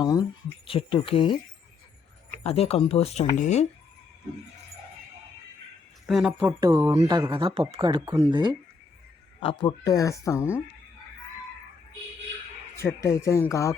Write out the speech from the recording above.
చెట్టుకి అదే కంపోస్ట్ అండి. మినపొట్టు ఉంటుంది కదా, పప్పు కడుక్కుంది, ఆ పొట్టు వేస్తాము. చెట్టు అయితే ఇంకా.